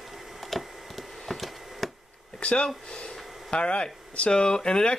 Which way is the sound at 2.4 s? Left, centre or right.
Left.